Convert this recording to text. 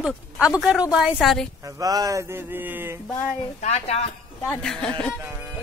अब करो बाय सारे। बाय दीदी, बाय, टाटा टाटा।